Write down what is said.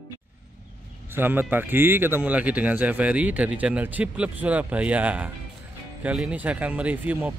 Selamat pagi, ketemu lagi dengan saya Ferry dari channel Jeep Club Surabaya. Kali ini saya akan mereview mobil.